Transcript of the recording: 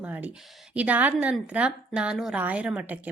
ಮಾಡಿ. ಇದಾದ ನಂತರ ನಾನು ರಾಯರ ಮಠಕ್ಕೆ.